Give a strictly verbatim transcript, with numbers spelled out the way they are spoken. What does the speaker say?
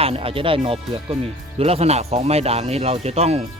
เนี่ยอาจจะได้หน่อเผือกก็มีคือลักษณะของไม้ด่างนี้เราจะต้อง